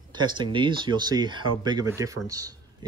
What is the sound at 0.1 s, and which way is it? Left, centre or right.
Speech, centre.